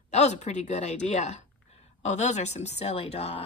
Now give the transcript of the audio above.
That was a pretty good idea. Oh, those are some silly dogs.